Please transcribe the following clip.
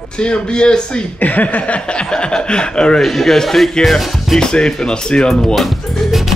TMBSC. All right, you guys take care, be safe, and I'll see you on the one.